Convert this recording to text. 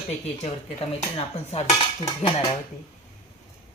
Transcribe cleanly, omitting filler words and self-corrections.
पैकी याच्यावरती आता मैत्रीण आपण साजूक तूप घेणार आहोत.